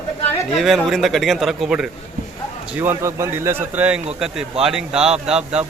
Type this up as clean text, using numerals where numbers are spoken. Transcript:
ನೀವೇನು ಊರಿಂದ ಕಟ್ಕೊಂಡ್ ತರಕ್ ಹೋಗ್ಬೇಡ್ರಿ. ಜೀವಂತವಾಗಿ ಬಂದು ಇಲ್ಲೇ ಸತ್ರೆ ಹಿಂಗೆ ಒಕ್ಕತಿ ಬಾಡಿ ಹಿಂಗೆ ದಾಬ್ ದಾಬ್ ದಾಬ್.